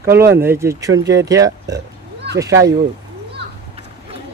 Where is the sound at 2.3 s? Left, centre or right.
Right.